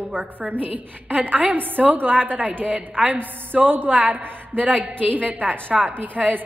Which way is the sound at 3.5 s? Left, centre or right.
Right.